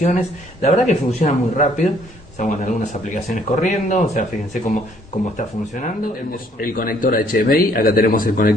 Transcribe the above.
La verdad que funciona muy rápido. O sea, bueno, algunas aplicaciones corriendo, o sea, fíjense cómo está funcionando. Tenemos el conector HDMI, acá tenemos el conector.